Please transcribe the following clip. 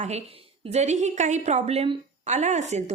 आहे. जरीही काही प्रॉब्लेम आला असेल.